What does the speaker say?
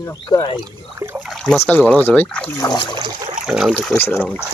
মাছ কালকে ভালো হচ্ছে ভাই। হ্যাঁ, আমি তো কইছিলাম।